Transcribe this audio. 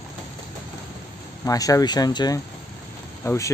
माशा विषांचे अवशेष.